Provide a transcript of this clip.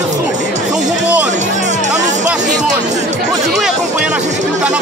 Isso são rumores, tá nos bastidores. Continue acompanhando a gente aqui no canal.